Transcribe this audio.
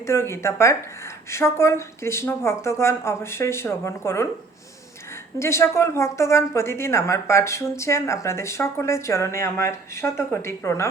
গীতা পাঠ সকল কৃষ্ণ ভক্তগণ অবশ্যই শ্রবণ করুন। যে সকল ভক্তগণ প্রতিদিন আমার পাঠ শুনছেন, আপনাদের সকলের চরণে আমার শতকোটি প্রণাম।